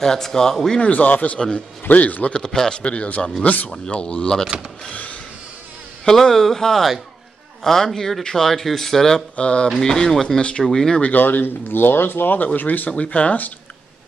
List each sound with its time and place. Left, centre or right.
0.0 s speech: centre
0.8 s speech: left
2.3 s speech: centre
2.8 s speech: left
3.4 s speech: left
3.7 s speech: left
6.0 s speech: centre
9.4 s speech: left
9.8 s speech: centre
10.7 s speech: centre
11.0 s speech: left
12.5 s speech: left
12.9 s speech: left